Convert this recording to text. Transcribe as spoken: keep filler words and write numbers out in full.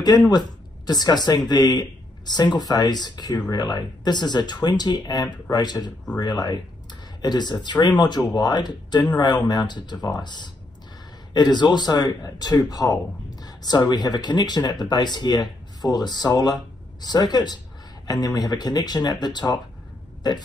Begin with discussing the single phase Q relay. This is a twenty amp rated relay. It is a three module wide D I N rail mounted device. It is also two pole. So we have a connection at the base here for the solar circuit, and then we have a connection at the top that